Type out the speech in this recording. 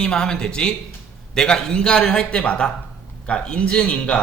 하면 되지. 내가 인가를 할 때마다, 그러니까 인증 인가.